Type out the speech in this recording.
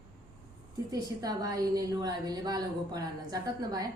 तिथे सीताबाईने लोळाविले बालगोपाळांना. जातात ना बाया.